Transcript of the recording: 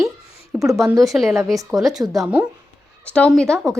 ఇప్పుడు బందోషలు ఎలా వేసుకోవాలో చూద్దాము. స్టవ్ మీద ఒక